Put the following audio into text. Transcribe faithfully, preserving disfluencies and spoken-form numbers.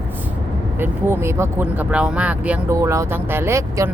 เป็นผู้มีพระคุณกับเรามากเลี้ยงดูเราตั้งแต่เล็กจน